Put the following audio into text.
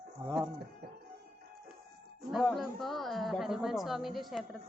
അതാണ്. നമ്മളിപ്പോ ഹനുമാൻ സ്വാമിന്റെ ക്ഷേത്രത്തിൽ.